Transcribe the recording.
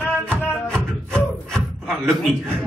Ah, lukt niet.